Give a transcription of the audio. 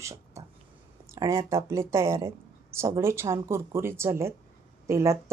शकता. आणि आता आपले तयार आहेत. सगळे छान कुरकुरीत झालेत. तेलात.